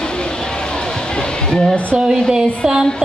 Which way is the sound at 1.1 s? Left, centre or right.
Left.